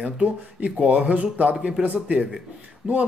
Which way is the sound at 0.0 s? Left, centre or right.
Right.